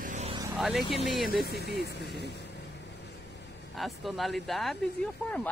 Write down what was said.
Olha que lindo esse hibisco, gente. As tonalidades e o formato.